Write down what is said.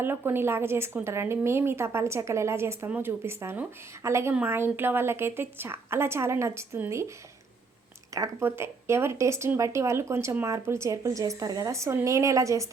కొన్నిలాగా చేసుకుంటారండి. మేము ఈ తపాల చెక్కలు ఎలా చేస్తామో చూపిస్తాను. అలాగే మా ఇంట్లో వాళ్ళకైతే చాలా చాలా నచ్చుతుంది. కాకపోతే ఎవరి టేస్ట్ని బట్టి వాళ్ళు కొంచెం మార్పులు చేర్పులు చేస్తారు కదా. సో నేను ఎలా చేస్తాను.